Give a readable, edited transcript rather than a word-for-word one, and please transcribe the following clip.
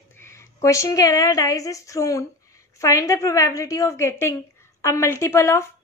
Question कह रहा है dice is thrown, find the probability of getting a multiple of